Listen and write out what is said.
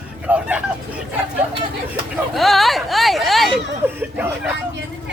เอ้ยเอ้ยเอ้ย